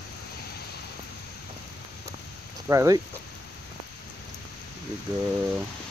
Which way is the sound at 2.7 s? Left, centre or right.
Centre.